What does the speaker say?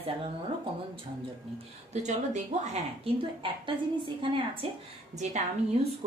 জ্বালানোরও কোনো ঝঞ্ঝট নেই। তো চলো দেখবো। হ্যাঁ, কিন্তু একটা জিনিস এখানে আছে যেটা আমি ইউজ।